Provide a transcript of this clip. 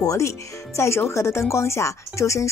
活力。在柔和的灯光下，周深。